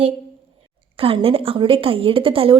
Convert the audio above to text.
കണ്ണൻ അവളുടെ കൈയെടുത്ത് തലോടി.